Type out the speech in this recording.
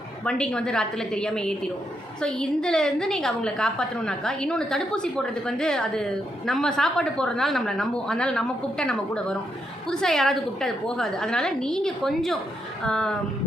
வண்டிங்க வந்து ராத்திரியில் தெரியாமல் ஏற்றிடும். ஸோ இதுலேருந்து நீங்கள் அவங்கள காப்பாற்றணுன்னாக்கா, இன்னொன்று தடுப்பூசி போடுறதுக்கு வந்து அது நம்ம சாப்பாடு போடுறதுனால நம்மளை நம்பும். அதனால் நம்ம கூப்பிட்டா நம்ம கூட வரும். புதுசாக யாராவது கூப்பிட்டா அது போகாது. அதனால் நீங்கள் கொஞ்சம்.